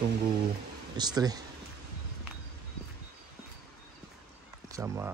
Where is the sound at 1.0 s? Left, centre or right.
Centre.